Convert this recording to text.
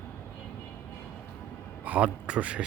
ভাদ্র।